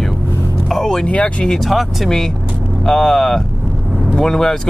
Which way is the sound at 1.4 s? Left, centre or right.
Centre.